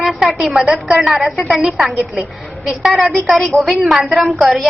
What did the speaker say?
करण्यासाठी मदत करणार असे त्यांनी सांगितले. विस्तार अधिकारी गोविंद मांजरमकर.